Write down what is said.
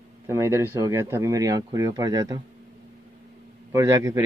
तो मैं इधर ही सो गया था। अभी मेरी आँख खुली, ऊपर जाता हूँ, ऊपर जाके फिर।